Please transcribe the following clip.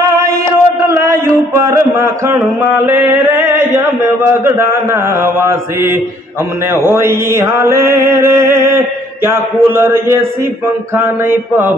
રોટલા ઉપર માખણ માલે રે, અમે વગડાના વાસી, અમને હોય હાલે રે. ક્યાં કુલર એસી પંખા નહીં.